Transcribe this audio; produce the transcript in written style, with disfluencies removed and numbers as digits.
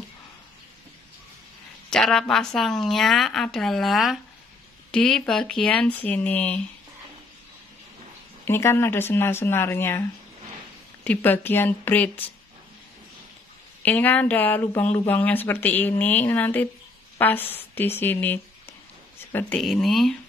Cara pasangnya adalah di bagian sini. Ini kan ada senar-senarnya. Di bagian bridge. Ini kan ada lubang-lubangnya seperti ini. Ini nanti pas di sini seperti ini.